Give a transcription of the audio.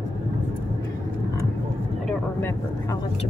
I don't remember. I'll have to